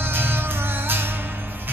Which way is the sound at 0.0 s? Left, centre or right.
Right.